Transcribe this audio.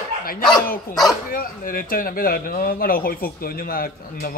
Đánh nhau khủng khiếp để chơi là bây giờ nó bắt đầu hồi phục rồi, nhưng mà.